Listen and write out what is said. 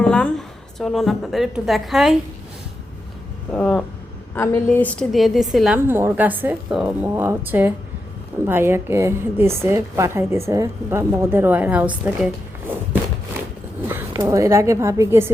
করলাম, চলুন আপনাদের একটু দেখাই। তো আমি লিস্ট দিয়ে দিছিলাম মোর কাছে, তো মো হচ্ছে ভাইয়াকে দিছে, পাঠাই দিছে বা মোদের ওয়্যার হাউস থেকে। তো এর আগে ভাবি গেছিল।